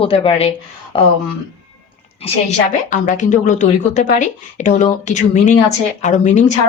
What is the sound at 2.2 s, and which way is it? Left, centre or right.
A woman's voice, left.